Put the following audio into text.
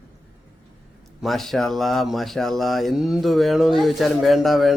മാഷാല്ലാ മാഷാല്ലാ, എന്തു വേണമെന്ന് ചോദിച്ചാലും വേണ്ട വേണ്ട.